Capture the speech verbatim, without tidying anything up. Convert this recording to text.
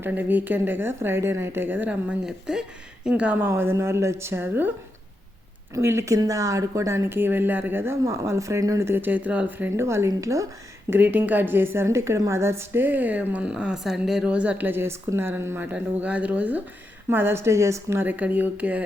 అంటే వీకెండే కదా, ఫ్రైడే నైటే కదా, రమ్మని చెప్తే ఇంకా మా వదిన వాళ్ళు వచ్చారు. వీళ్ళు కింద ఆడుకోవడానికి వెళ్ళారు కదా, మా వాళ్ళ ఫ్రెండ్ ఉండేది చైత్ర వాళ్ళ ఫ్రెండ్, వాళ్ళ ఇంట్లో గ్రీటింగ్ కార్డ్ చేశారంటే ఇక్కడ మదర్స్ డే మొన్న సండే రోజు అట్లా చేసుకున్నారనమాట. అంటే ఉగాది రోజు మదర్స్ డే చేసుకున్నారు ఇక్కడ యూకే.